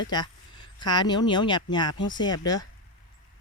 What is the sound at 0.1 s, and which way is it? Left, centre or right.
Speech, centre.